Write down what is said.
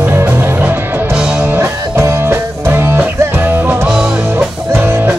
Elképzelsz mindent majd, szépen.